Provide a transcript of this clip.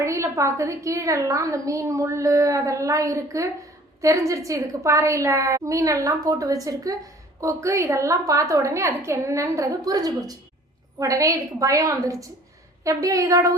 வழியில் பார்க்குது, கீழெல்லாம் அந்த மீன் முள் அதெல்லாம் இருக்குது. தெரிஞ்சிருச்சு இதுக்கு, பாறையில் மீனெல்லாம் போட்டு வச்சிருக்கு கொக்கு. இதெல்லாம் பார்த்த உடனே அதுக்கு என்னன்றது புரிஞ்சு போச்சு. உடனே இதுக்கு பயம் வந்துருச்சு. எப்படியோ இதோட